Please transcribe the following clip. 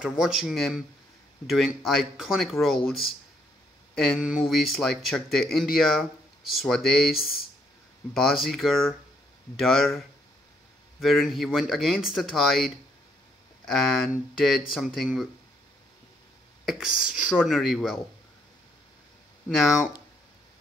After watching him doing iconic roles in movies like Chak De India, Swades, Baazigar, Darr, wherein he went against the tide and did something extraordinarily well. Now,